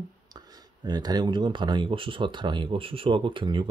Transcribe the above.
단위 공정은 반항이고 수소와 탈황이고 수소하고 경유가.